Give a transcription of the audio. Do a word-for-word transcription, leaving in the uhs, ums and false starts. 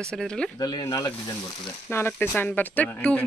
Sir ಇದರಲ್ಲಿ? ಇದರಲ್ಲಿ ನಾಲ್ಕು ಡಿಸೈನ್ ಬರ್ತದೆ. ನಾಲ್ಕು ಡಿಸೈನ್ ಬರುತ್ತೆ. ಟೂ.